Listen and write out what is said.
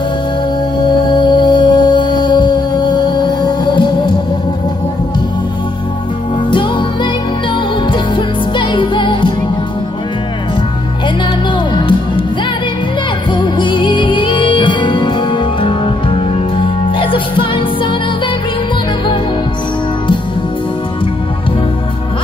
Don't make no difference, baby. And I know that it never will. There's a fine side of every one of us.